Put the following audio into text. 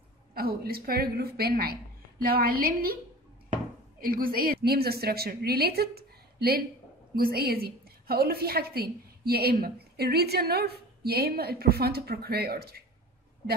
اهو ال spiral groove بان معايا. لو علم لي الجزئية name the structure related للجزئيه دي، هقول له في حاجتين، يا اما ال radial nerve يا اما ال profunda brachii artery. ده.